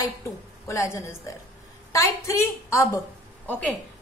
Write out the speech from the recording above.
Type 2 collagen is there. Type 3 अब, okay.